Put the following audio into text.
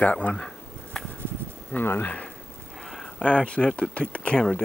That one. Hang on. I actually have to take the camera down.